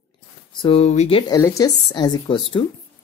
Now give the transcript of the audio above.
So we get LHS as equals to